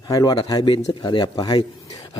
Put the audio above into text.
Hai loa đặt hai bên rất là đẹp và hay.